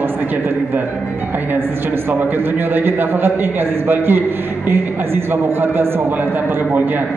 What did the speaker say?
Keltirdinglar. Aynan siz uchun, Islom aka, dunyodagi nafaqat eng aziz, balki eng aziz va muqaddas sovg'alardan biri bo'lgan.